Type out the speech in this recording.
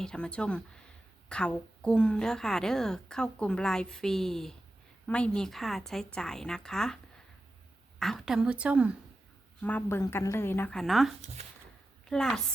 ท่านผู้ชม เข้ากลุ่มเด้อค่ะเด้อเข้ากลุ่มไลน์ฟรี ไม่มีค่าใช้จ่ายนะคะ เอาท่านผู้ชม มาเบิ่งกันเลยนะคะเนาะ ล่า